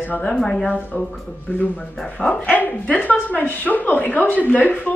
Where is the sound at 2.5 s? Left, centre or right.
Left.